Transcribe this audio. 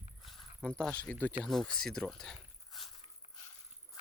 Монтаж і дотягнув всі дроти.